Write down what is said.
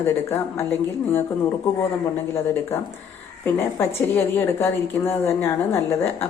അതെടുക്കാം, അല്ലെങ്കിൽ നിങ്ങൾക്ക് നുറുക്ക് ഗോതമ്പുണ്ടെങ്കിൽ അതെടുക്കാം. പിന്നെ പച്ചരി അധികം എടുക്കാതിരിക്കുന്നത് തന്നെയാണ് നല്ലത്.